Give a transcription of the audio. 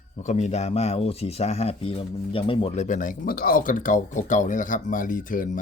มันก็มีดราม่าโอ้4-5 ปีแล้วมันยังไม่หมดเลยไปไหน มันก็เอากันเก่าเก่าๆนี่แหละครับ มา return มา